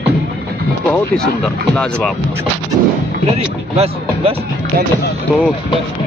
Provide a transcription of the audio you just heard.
बहुत ही सुंदर, लाजवाब। बस बस। तो।